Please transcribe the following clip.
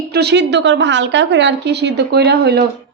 একটু সিদ্ধ করবো হালকা করে আর কি, সিদ্ধ কইরা হইলো।